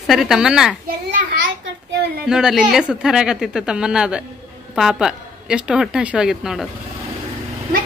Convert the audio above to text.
ಸರಿ ತಮ್ಮನ್ನ ನೋಡಲ್ಲ, ಇಲ್ಲೇ ಸುತ್ತಾರಾಗತ್ತಿತ್ತು ತಮ್ಮನ್ನ. ಅದ ಪಾಪ ಎಷ್ಟು ಹೊಟ್ಟೆ ಹಸಿವಾಗಿತ್ತು ನೋಡೋದು.